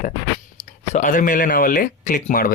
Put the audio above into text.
So ಅದ್ರ ಮೇಲೆ ನಾವಲ್ಲಿ ಕ್ಲಿಕ್ ಮಾಡಬೇಕು.